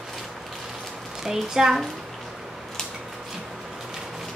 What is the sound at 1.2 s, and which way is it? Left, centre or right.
Speech, centre.